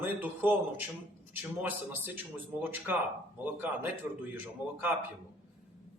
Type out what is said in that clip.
Ми духовно вчимося, насичимось молока, не тверду їжу, а молока п'ємо.